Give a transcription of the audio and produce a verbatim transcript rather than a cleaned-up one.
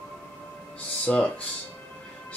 Sucks.